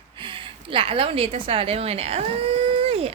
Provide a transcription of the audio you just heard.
ละอารมณ์ดีแต่เช้าได้มื้อนี้เอ้ย